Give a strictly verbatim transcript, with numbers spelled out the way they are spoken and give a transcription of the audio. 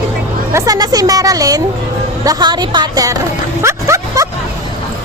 Nasaan na si Marilyn? The Harry Potter.